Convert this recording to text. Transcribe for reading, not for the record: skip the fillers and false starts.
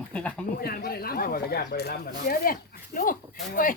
ลำ ย่านบ่ได้ลำ ว่าก็ย่านบ่ได้ลำแล้วเนาะ เดี๋ยวเดี๋ยวลูกไป